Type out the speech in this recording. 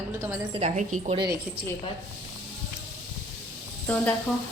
এগুলো তোমাদেরকে দেখাই কি করে রেখেছি এবার। তো দেখো।